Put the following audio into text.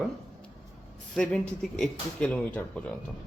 70 থেকে 80 কিলোমিটার পর্যন্ত।